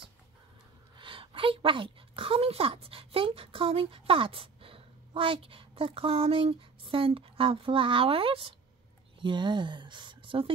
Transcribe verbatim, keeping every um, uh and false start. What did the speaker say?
Right, right. Calming thoughts. Think calming thoughts. Like the calming scent of flowers? Yes. So think.